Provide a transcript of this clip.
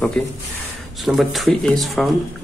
Okay, so number 3 is from